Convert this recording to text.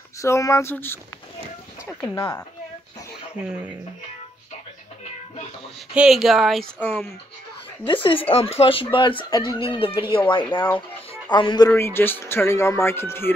So I might as well just take a nap. Hey guys, this is PlushBuds editing the video right now. I'm literally just turning on my computer.